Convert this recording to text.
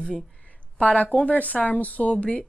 Para conversarmos sobre